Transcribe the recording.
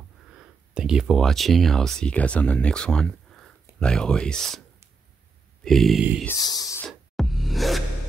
Thank you for watching. I'll see you guys on the next one. Like always, peace.